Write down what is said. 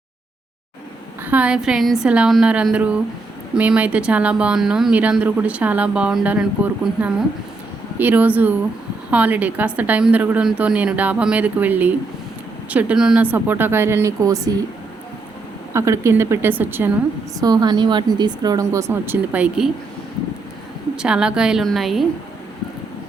Hi friends, ఎలా ఉన్నారు అందరూ? మేమైతే చాలా బాగున్నాం. మీరందరూ కూడా చాలా బాగుండాలని కోరుకుంటున్నాము. ఈరోజు హాలిడే, కాస్త టైం దొరకడంతో నేను డాబా మీదకి వెళ్ళి చెట్టునున్న సపోటా కాయలన్నీ కోసి అక్కడ కింద పెట్టేసి వచ్చాను. సో హనీ వాటిని తీసుకురావడం కోసం వచ్చింది పైకి. చాలా కాయలు ఉన్నాయి.